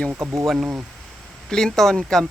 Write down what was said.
Yung kabuuan ng Clinton.